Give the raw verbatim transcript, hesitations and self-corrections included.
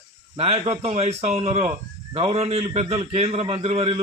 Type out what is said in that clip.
నాయకత్వం వహిస్తూ ఉన్నారో గౌరవనీయులు పెద్దలు కేంద్ర మంత్రివర్యులు.